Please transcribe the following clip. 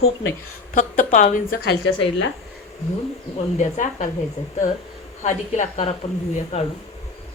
खूप नाही, फक्त पाव इंच खालच्या साईडला घेऊन गोंद्याचा आकार घ्यायचा. तर हा देखील आकार आपण घेऊया काढून.